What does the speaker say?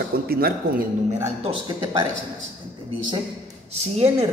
A continuar con el numeral 2. ¿Qué te parece, mi asistente? Dice, si n